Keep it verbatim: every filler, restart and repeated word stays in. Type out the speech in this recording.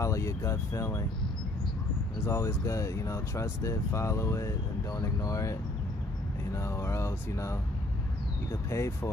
Follow your gut feeling. It's always good, you know, trust it, follow it, and don't ignore it, you know, or else, you know, you could pay for